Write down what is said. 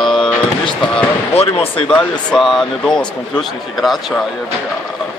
Ništa, borimo se i dalje sa nedolaskom ključnih igrača, jebi ga.